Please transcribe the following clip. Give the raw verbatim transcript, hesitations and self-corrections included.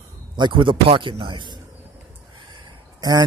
like with a pocket knife. And